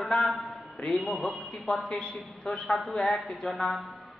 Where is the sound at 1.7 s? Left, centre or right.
Left.